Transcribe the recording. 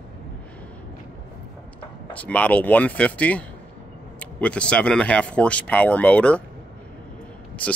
It's a model 150 with a 7.5 horsepower motor. It's a